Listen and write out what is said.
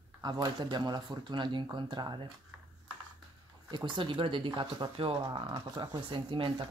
a volte abbiamo la fortuna di incontrare. E questo libro è dedicato proprio a quel sentimento, a